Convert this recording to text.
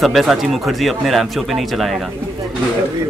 सब्यसाची मुखर्जी अपने ramp show पे नहीं चलाएगा।